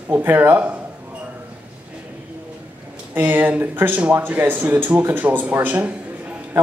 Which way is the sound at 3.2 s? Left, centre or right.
Right.